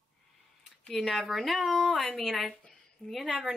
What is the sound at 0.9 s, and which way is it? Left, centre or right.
A woman's voice, centre.